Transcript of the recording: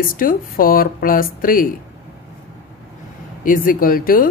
To 4 plus 3 is equal to.